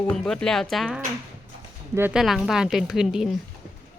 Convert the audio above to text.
ปูนเบิดแล้วจ้า เหลือแต่หลังบ้านเป็นพื้นดิน